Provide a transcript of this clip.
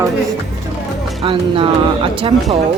A temple.